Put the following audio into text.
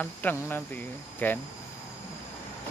Ganteng nanti, Gen.